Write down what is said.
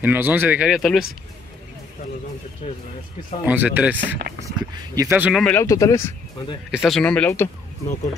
En los 11 dejaría tal vez. Hasta los 11.3. 11.3. ¿Y está su nombre el auto tal vez? ¿Mande? ¿Está su nombre el auto? No.